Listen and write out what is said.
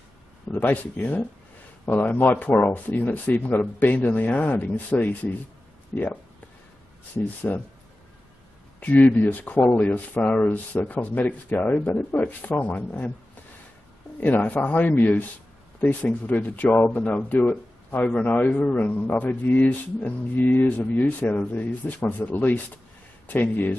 The basic unit. Although my poor old unit's even got a bend in the arm. You can see she's dubious quality as far as cosmetics go, but it works fine. And you know, for home use, these things will do the job, and they'll do it over and over, and I've had years and years of use out of these. This one's at least 10 years.